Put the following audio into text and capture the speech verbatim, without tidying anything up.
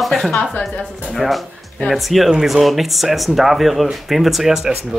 Auf der Straße als erstes essen. Ja. Wenn jetzt hier irgendwie so nichts zu essen da wäre, wen wir zuerst essen würden.